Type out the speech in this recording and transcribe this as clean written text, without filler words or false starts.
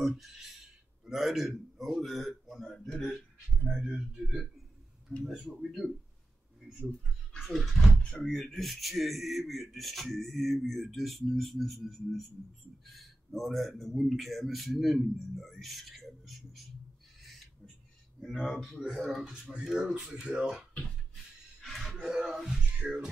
But I didn't know that when I did it, and I just did it, and that's what we do. And so we get this chair here, we get this chair here, we get this and this and this and this and this and this, and all that, and the wooden cabinets, and then the ice cabinets. And now I put a hat on because my hair looks like hell. Put a hat on because your hair looks